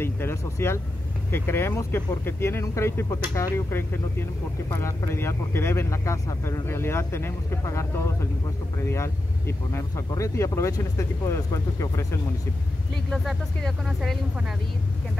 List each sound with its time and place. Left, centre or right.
0.0 s speech: left
13.1 s speech: centre